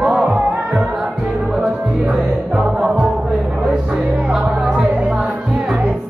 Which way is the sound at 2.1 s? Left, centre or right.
Centre.